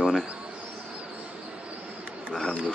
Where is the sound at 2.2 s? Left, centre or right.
Centre.